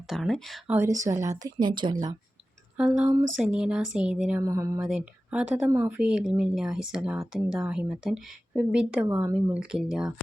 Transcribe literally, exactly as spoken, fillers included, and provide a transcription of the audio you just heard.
ആ ഒരു സ്വലാത്ത് ഞാൻ ചൊല്ലാം. അല്ലാഹുമ്മ സല്ലി അലാ സയ്യിദിന മുഹമ്മദിൻ അദദ മാഫി ഇൽമില്ലാഹി സ്വലാത്തൻ ദാഹിമത്തൻ ബിദ്ദവാമി മുൽക്കില്ലാ.